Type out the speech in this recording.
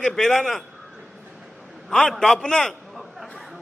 કે પેલાના? હા, ટોપના.